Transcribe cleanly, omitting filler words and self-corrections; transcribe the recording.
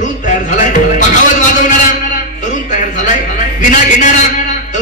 तरुण तयार झालाय, पखावज वाजवणारा तरुण तयार झालाय, विना घेणारा.